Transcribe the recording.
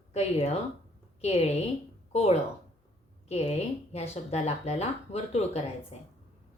कैळ, केळे, कोळ. केळे ह्या शब्दाला आपल्याला वर्तुळ करायचं आहे.